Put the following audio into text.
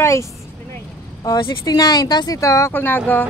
Price? Oh, 69. Tapos ito, Colnago.